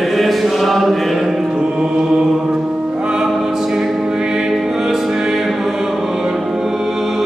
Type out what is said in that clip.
Salventur. Caput circuitus eorum.